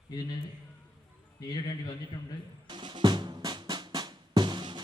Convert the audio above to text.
ഇതിന് നേരിടേണ്ടി വന്നിട്ടുണ്ട്.